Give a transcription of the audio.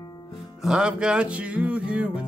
I've got you here with